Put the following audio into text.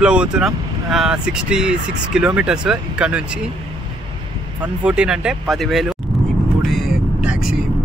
పోతున్నాం. 66 కిలోమీటర్స్ ఇక్కడ నుంచి. 114 అంటే 10,000. ఇప్పుడే ట్యాక్సీ.